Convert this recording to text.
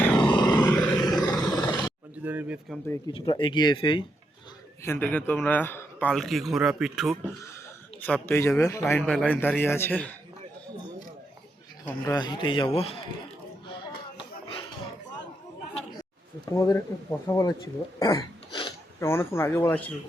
পঞ্চধারী base camp থেকে কিছুটা এগিয়ে এসেই এখান থেকে তোমরা পালকি, ঘোড়া, পিঠ্ঠু সব পেয়ে যাবে। Line by line দাঁড়িয়ে আছে, তো আমরা হেঁটেই যাব। তোমাদের একটা কথা বলার ছিল, এটা অনেকক্ষণ আগে বলার ছিল।